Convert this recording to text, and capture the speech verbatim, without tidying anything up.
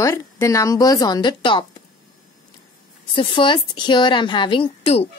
The numbers on the top. So first here I'm having two.